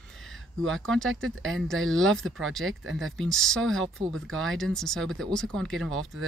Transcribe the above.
who I contacted, and they love the project and they've been so helpful with guidance and so, but they also can't get involved with